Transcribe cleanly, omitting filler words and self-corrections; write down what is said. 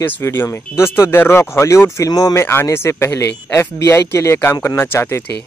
इस वीडियो में। दोस्तों, the rock Hollywood फिल्मों में आने से पहले FBI के लिए काम करना चाहते थे।